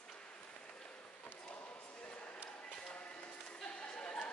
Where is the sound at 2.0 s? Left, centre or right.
Left.